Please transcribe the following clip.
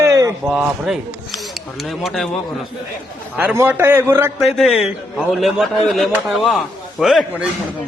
बाप रे, अरे लय मोठा आहे वा खरंच. अरे मोठा आहे, गुर्राकतंय ते. अहो, लय मोठा आहे, लय मोठा आहे वा. होय.